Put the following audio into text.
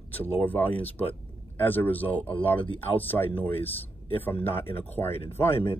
to lower volumes, but as a result, a lot of the outside noise, if I'm not in a quiet environment,